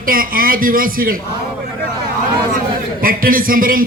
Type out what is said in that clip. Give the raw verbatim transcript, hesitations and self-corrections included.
ആദിവാസികൾ പട്ടിണി സമരം.